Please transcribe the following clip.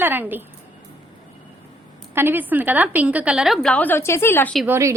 Colour అండి, కనిపిస్తుంది కదా, pink colour. Blouse వచ్చేసి ఇలా షిబోరి.